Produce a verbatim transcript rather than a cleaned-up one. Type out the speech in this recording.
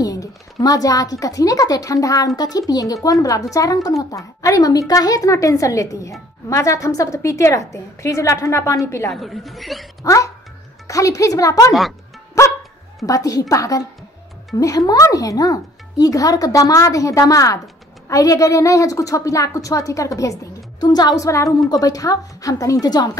पिएंगे। मजा की कथी नहीं कहते, ठंडा हम कथी पिएंगे, कौन वाला दो चार रंग कौन होता है। अरे मम्मी काहे इतना टेंशन लेती है, मजा हम सब तो पीते रहते हैं, फ्रिज वाला ठंडा पानी पिला दो। आय खाली फ्रिज वाला पानी, बात ही पागल, मेहमान है ना, ई घर का दामाद है दामाद, अरे गरे नहीं है जो कुछ पिला कुछ अथी करके भेज देंगे। तुम जाओ उस वाला रूम उनको बैठाओ, हम तनी इंतजाम।